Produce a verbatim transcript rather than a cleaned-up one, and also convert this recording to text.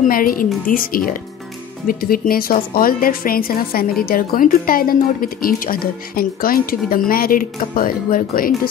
Marry in this year. With witness of all their friends and a family, they are going to tie the knot with each other and going to be the married couple who are going to.